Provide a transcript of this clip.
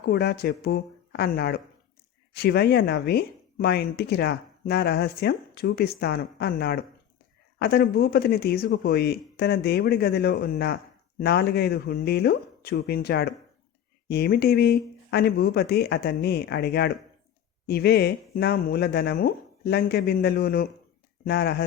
కూడా చెప్పు అన్నాడు. శివయ్య నవ్వి, మా ఇంటికి రా, నా రహస్యం చూపిస్తాను అన్నాడు. అతను భూపతిని తీసుకుపోయి తన దేవుడి గదిలో ఉన్న 4-5 హుండీలు చూపించాడు. ఏమిటివి అని భూపతి అతన్ని అడిగాడు. ఇవే నా మూలధనము, లంకెబిందెలూను. నా